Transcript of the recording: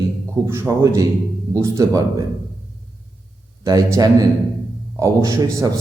খুব সহজেই বুঝতে পারবেন। তাই চ্যানেল অবশ্যই।